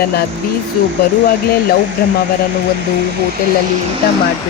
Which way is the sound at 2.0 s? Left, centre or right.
Left.